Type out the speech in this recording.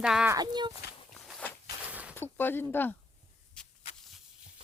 안녕. 푹 빠진다.